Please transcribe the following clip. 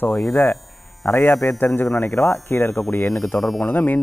So இதை நிறையா பேர் தெரிஞ்சுக்கணும்னு நினைக்கிறவா கீழே இருக்கக்கூடிய எண்ணுக்கு தொடர்பு கொள்ளுங்க. மீண்டும்.